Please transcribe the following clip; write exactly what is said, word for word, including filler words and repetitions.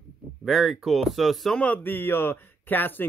Very cool. So some of the uh, casting